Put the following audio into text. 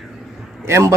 Em.